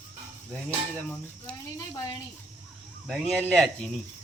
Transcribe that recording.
ગણી છે મમ્મી. ગયણી નહીં, બહેણી. બહેણી એટલે આ ચીની.